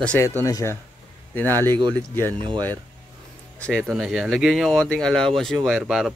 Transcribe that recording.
Tapos ito na siya. Tinali ko ulit dyan yung wire. Tapos ito na siya. Lagyan nyo konting allowance yung wire para